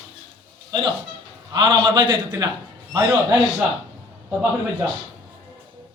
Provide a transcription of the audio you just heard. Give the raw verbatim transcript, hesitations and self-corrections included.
বাইর, আর আমার বাড়িতে আইতে না, বাইর, ডাইরেক্ট যা, তোর বাপের বাড়ি যা।